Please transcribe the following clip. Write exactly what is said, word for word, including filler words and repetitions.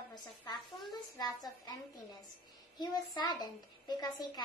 Was a fathomless vast of emptiness. He was saddened because he